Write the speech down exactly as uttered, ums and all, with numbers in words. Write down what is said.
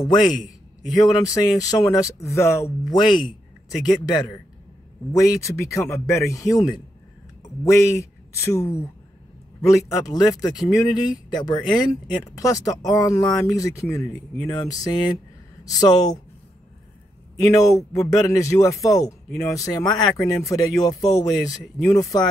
Way. You hear what I'm saying? Showing us the way to get better, way to become a better human, way to really uplift the community that we're in, and plus the online music community. You know what I'm saying? So, you know, we're building this U F O. You know what I'm saying? My acronym for that U F O is Unified.